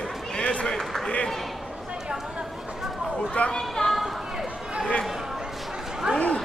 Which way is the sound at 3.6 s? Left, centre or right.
Centre.